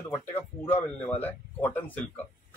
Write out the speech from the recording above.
दुपट्टे का पूरा मिलने वाला है कॉटन सिल्क का।